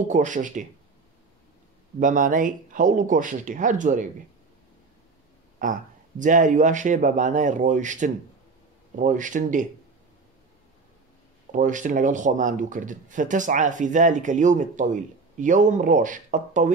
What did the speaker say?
کۆشش دێ، بە مانای هەوڵ و کۆشش دێ، هەر جۆرێک بێ. جاری واش هەیە بە مانای ڕۆیشتن، ڕۆیشتن دێ، ڕۆیشتن لەگەڵ خۆماندووکردن. فتسعى في ذلك اليوم الطويل، يوم ڕۆژ، الطويل.